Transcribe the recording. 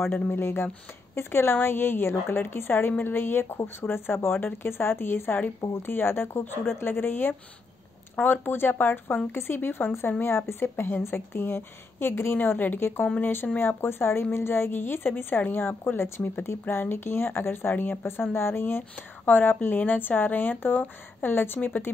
Border मिलेगा। इसके अलावा ये येलो कलर की साड़ी मिल रही है खूबसूरत सा बॉर्डर के साथ। ये साड़ी बहुत ही ज़्यादा खूबसूरत लग रही है और पूजा पाठ किसी भी फंक्शन में आप इसे पहन सकती हैं। ये ग्रीन और रेड के कॉम्बिनेशन में आपको साड़ी मिल जाएगी। ये सभी साड़ियाँ आपको लक्ष्मीपति ब्रांड की हैं। अगर साड़ियाँ पसंद आ रही हैं और आप लेना चाह रहे हैं तो लक्ष्मीपति।